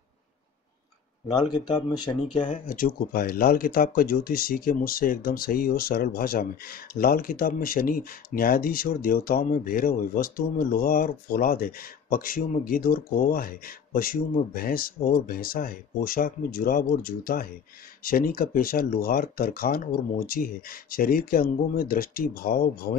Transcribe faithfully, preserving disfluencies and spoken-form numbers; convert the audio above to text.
लाल किताब में शनि क्या है? अचूक उपाय। लाल किताब का ज्योतिष सीखे मुझसे एकदम सही और सरल भाषा में। लाल किताब में शनि न्यायाधीश और देवताओं में भैरव है, वस्तुओं में लोहा और फौलाद है, पक्षियों में गिद्ध और कौवा है, पशुओं में भैंस और भैंसा है, पोशाक में जुराब और जूता है। शनि का पेशा लुहार, तरखान और मोची है। शरीर के अंगों में दृष्टि, भाव, भवें।